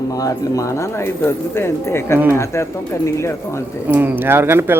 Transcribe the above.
మా నాన్న అవి బ్రతుకుతాయి అంతే. కానీ మేత వేస్తాం, కానీ నీళ్ళు పెడతాం అంతే. ఎవరికైనా పిల్లలు.